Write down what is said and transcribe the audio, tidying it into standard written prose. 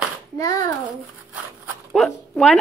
No. What? Why